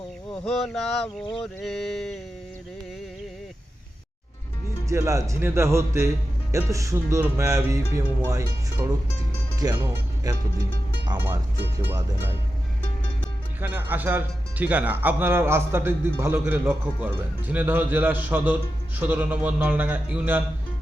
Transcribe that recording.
না মোরে রে। নিজ জেলা ঝিনাইদহতে এত সুন্দর মায়াবী প্রেমময় সড়কটি কেন এতদিন আমার চোখে বাঁধে নাই? এখানে আসার ঠিকানা আপনারা রাস্তাটির দিক ভালো করে লক্ষ্য করবেন। ঝিনাইদহ জেলার সদর 17 নম্বর নলডাঙ্গা ইউনিয়ন।